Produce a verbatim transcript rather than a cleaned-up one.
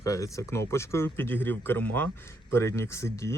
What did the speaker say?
Кнопочкою, підігрів керма, передніх сидінь.